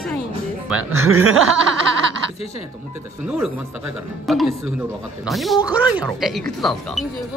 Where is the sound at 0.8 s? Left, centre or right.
Right.